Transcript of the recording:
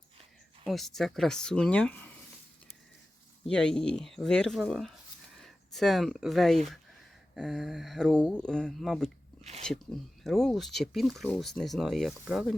Ось ця красуня. Я її вирвала. Це Wave Rose, мабуть, чи Rose, чи Pink Rose, не знаю, як правильно.